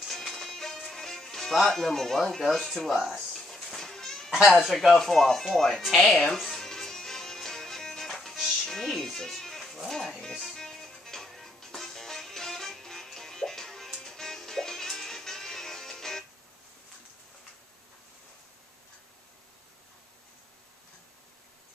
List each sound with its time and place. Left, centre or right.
0.0 s music: centre
2.9 s a sound: centre
4.3 s speech: centre
4.9 s speech: centre
6.3 s music: centre
9.0 s speech: centre
10.4 s music: centre